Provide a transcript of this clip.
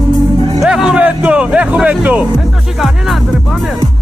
Έχουμε το, έχουμε το. Δεν το έχει κανένας ρε, πάμε.